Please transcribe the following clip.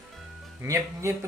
Nie, nie.